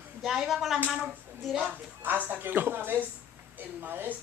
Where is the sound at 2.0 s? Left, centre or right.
Right.